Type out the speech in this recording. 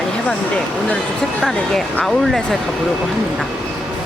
많이 해봤는데 오늘은 좀 색다르게 아울렛에 가보려고 합니다.